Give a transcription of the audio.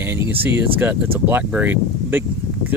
And you can see it's a blackberry, big,